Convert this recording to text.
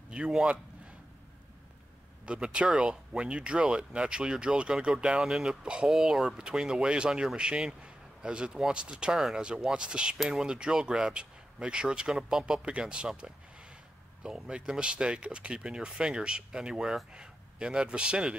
You want the material, when you drill it, naturally your drill is going to go down in the hole or between the ways on your machine as it wants to turn, as it wants to spin when the drill grabs. Make sure it's going to bump up against something. Don't make the mistake of keeping your fingers anywhere in that vicinity.